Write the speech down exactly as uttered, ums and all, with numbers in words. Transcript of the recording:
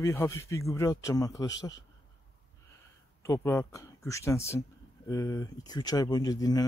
Bir hafif bir gübre atacağım arkadaşlar. Toprak güçlensin. iki üç ay boyunca dinlenen.